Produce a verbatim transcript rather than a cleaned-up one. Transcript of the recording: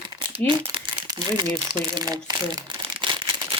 І вимішуємо все.